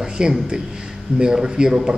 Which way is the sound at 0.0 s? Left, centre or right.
Centre.